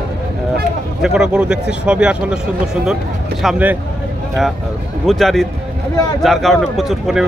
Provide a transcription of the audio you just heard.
যে কোনো গরু দেখছি সবই আসলে সুন্দর সুন্দর। সামনে রোজার ঈদ, যার কারণে প্রচুর।